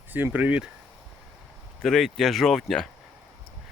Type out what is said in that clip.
Всім привіт. 3 жовтня.